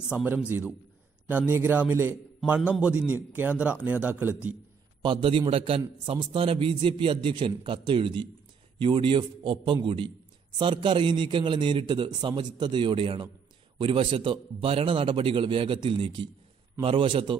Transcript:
സമരം ചെയ്തു. നന്ദിഗ്രാമിലെ മണ്ണം പൊതിഞ്ഞ് കേന്ദ്ര നേതാക്കളെത്തി. പദ്ധതി മുടക്കാൻ സംസ്ഥാന BJP അധ്യക്ഷൻ കത്തെഴുതി. UDF ഒപ്പം കൂടി. സർക്കാർ ഈ നീക്കങ്ങളെ നേരിട്ടത് സമചിത്തതയോടെയാണ്. ഒരു വശത്ത് ഭരണ നടപടികൾ വേഗത്തിൽ നീക്കി, മറുവശത്ത്